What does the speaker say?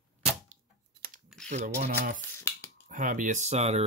For the one-off hobbyist solder.